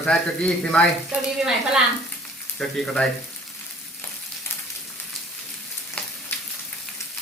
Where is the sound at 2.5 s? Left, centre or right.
Centre.